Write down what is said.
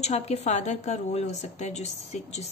कुछ आपके फादर का रोल हो सकता है जिससे।